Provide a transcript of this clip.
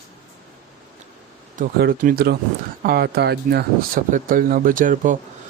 તો ખેડૂત મિત્રો, આ હતા આજના સફેદ તલના બજાર ભાવ.